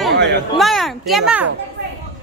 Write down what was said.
Vaya, ¿quién va?